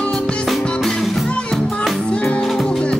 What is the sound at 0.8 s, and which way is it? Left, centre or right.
Music, centre.